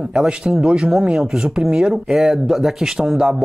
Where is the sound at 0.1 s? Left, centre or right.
Centre.